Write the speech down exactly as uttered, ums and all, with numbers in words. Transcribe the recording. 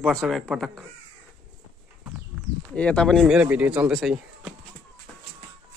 वर्षको एकपटक। यता पनि मेरो भिडियो चल्दैछ।